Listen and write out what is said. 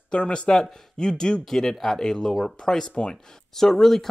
thermostat, you do get it at a lower price point. So it really